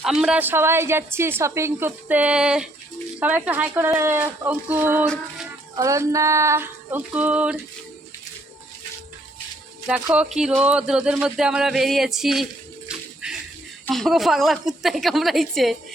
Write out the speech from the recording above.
আমরা সবাই যাচ্ছি শপিং করতে। সবাই একটু হাই করে। অঙ্কুর, অরণ্যা, অঙ্কুর। দেখো কি রোদ, রোদের মধ্যে আমরা বেরিয়েছি। আমাকে পাগলা কুত্তায় কামড়াইছে।